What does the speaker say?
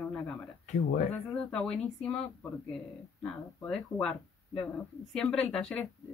Una cámara. Qué bueno. Entonces eso está buenísimo porque, nada, podés jugar. Siempre el taller es,